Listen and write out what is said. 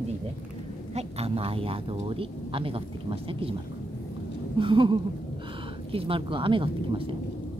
でいいね。はい、雨宿り。雨が降ってきましたよ、きじまるくん。きじまるくん、雨が降ってきましたよ。